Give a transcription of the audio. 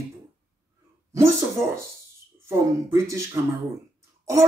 People. Most of us from British Cameroon, all.